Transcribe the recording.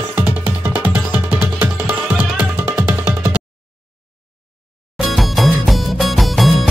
(no speech)